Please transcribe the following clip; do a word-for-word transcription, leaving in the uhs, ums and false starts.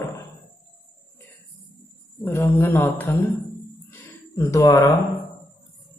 रंगनाथन द्वारा।